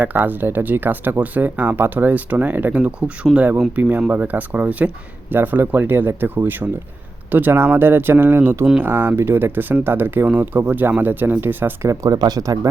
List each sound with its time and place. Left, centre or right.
0.0 s speech: right
12.0 s speech: right